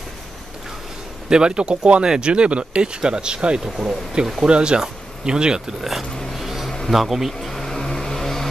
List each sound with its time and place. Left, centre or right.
1.3 s speech: right
4.5 s speech: right
4.7 s speech: right
5.8 s speech: centre
6.3 s a sound: centre
6.9 s speech: centre
7.4 s vehicle: centre